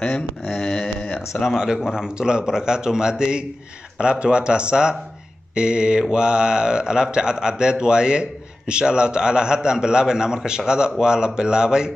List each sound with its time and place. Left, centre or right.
0.1 s a sound: centre
1.3 s speech: left
1.9 s speech: centre